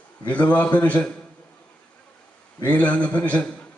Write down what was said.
വിധവാ pension, വികലാംഗ pension.